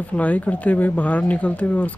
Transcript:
Fly करते हुए बाहर निकलते हुए और।